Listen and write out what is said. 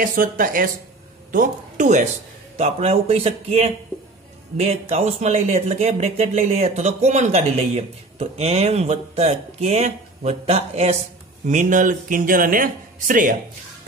S વત્તા S તો 2S. તો આપણે એવું કહી શકીએ, બે કૌંસમાં લઈ લઈએ, એટલે કે બ્રેકેટ લઈ લઈએ અથવા તો કોમન કાઢી લઈએ, તો એમ વત્તા કે વત્તા એસ, મિનલ, કિંજલ અને શ્રેયા.